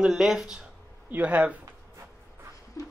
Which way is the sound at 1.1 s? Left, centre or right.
Right.